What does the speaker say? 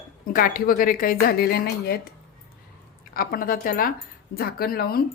गाठी वगैरे काही झालेल्या नाही आहेत. आपण आता त्याला झाकण लावून.